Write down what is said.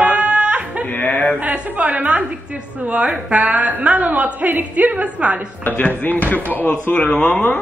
Yes. هلا شوفوا أنا ما عندي كثير صور فما لهم واضحين كثير، بس معلش. جاهزين تشوفوا أول صورة لماما؟